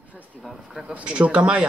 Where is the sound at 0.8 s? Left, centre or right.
Centre.